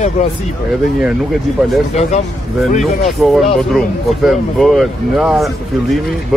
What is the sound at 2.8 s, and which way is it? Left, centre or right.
Speech, centre.